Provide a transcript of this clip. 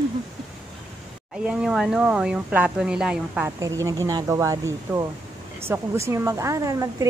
Ayan yung ano, yung plato nila, yung pottery na ginagawa dito. So kung gusto niyo mag-aral, mag